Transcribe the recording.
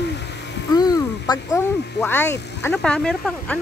Pag white. Ano pa? Meron pang ano?